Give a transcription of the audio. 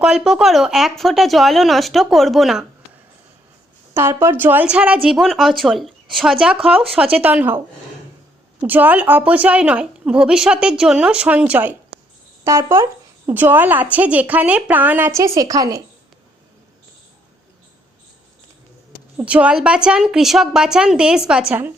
সংকল্প করো, এক ফোঁটা জলও নষ্ট করব না। তারপর জল ছাড়া জীবন অচল, সজাগ হও, সচেতন হও। জল অপচয় নয়, ভবিষ্যতের জন্য সঞ্চয়। তারপর জল আছে যেখানে, প্রাণ আছে সেখানে। জল বাঁচান, কৃষক বাঁচান, দেশ বাঁচান।